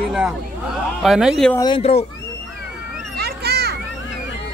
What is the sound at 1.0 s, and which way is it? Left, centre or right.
Speech, centre.